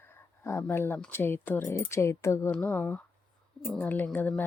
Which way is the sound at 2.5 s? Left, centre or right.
Left.